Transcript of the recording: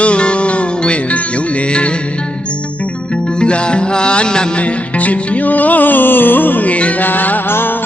ဝင်ပြုံးနေ သူသာနာမည်ချစ်မျိုးငယ်သာ။